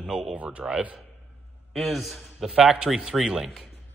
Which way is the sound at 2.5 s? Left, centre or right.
Right.